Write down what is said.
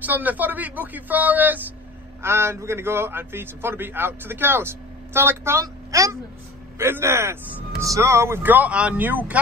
On the fodder beet bucket for us, and we're going to go and feed some fodder beet out to the cows. Sound like a plan? Business! So we've got our new